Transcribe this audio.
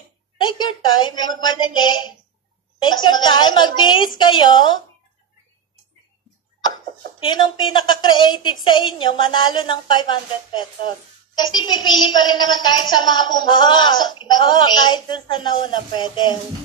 Take your time. May magmadali. Take your time. Magbihis kayo. Sinong pinaka-creative sa inyo, manalo ng 500 pesos. Kasi pipili pa rin naman kahit sa mga pumasok, iba Oo, kahit dun sa nauna, pwede.